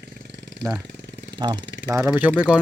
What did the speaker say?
นะ เอาลาท่านผู้ชมไปก่อน